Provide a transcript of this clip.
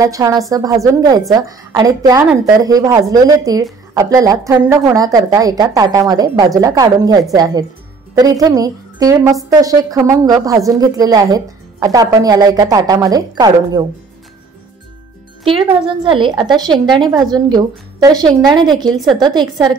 छान असं भाजून घ्यायचं आणि त्यानंतर हे भाजलेले तीळ आपल्याला थंड होण्याकरता एका ताटामध्ये बाजूला काढून घ्यायचे आहेत. तर इथे मी तीळ मस्त असे खमंग भाजून घेतलेले आहेत. आता आपण याला एका ताटामध्ये काढून घेऊ. तीळ भाजून झाले, आता शेंगदाणे भाजून घेऊ. तर शेंगदाणे देखील सतत एकसारखे.